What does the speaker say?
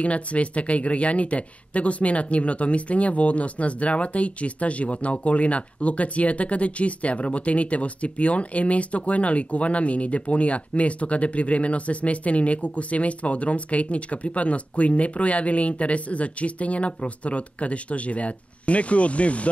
Подигнат свеста кај граѓаните, да го сменат нивното мислење во однос на здравата и чиста животна околина. Локацијата каде чистеа вработените во Стипион е место кое наликува на мини депонија, место каде привремено се сместени неколку семејства од ромска етничка припадност кои не пројавиле интерес за чистење на просторот каде што живеат. Некои од нив.